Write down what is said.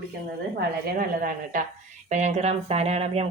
കുടിക്കുന്നത് വളരെ നല്ലതാണ് കേട്ടോ. ഇപ്പം ഞങ്ങൾക്ക് റംസാനാണ്, അപ്പം.